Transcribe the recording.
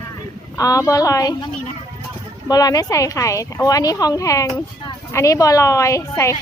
อ๋อบัวลอย ก็มีนะคะ บัวลอยไม่ใส่ไข่ โอ้อันนี้ฮองแทง อันนี้บัวลอยใส่